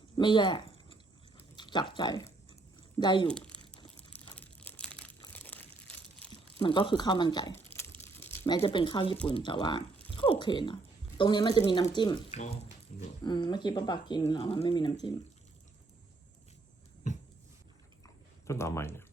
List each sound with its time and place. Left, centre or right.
0.2 s squish: centre
1.4 s chewing: centre
3.0 s speech: centre
3.2 s crumpling: centre
3.8 s a sound: centre
4.4 s crumpling: centre
6.6 s speech: centre
18.0 s a sound: centre